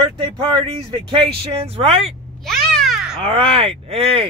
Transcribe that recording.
Birthday parties, vacations, right? Yeah! All right, hey.